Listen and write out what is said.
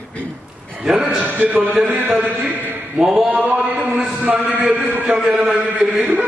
Yana chiqib ketayotganda aytadiki, mabodo deydi, buni siz menga berdingiz, ukam yana menga bermaydimi?